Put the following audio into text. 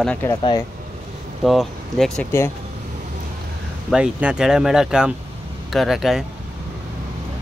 बना के रखा है। तो देख सकते हैं भाई, इतना टेढ़ा मेढ़ा काम कर रखा है।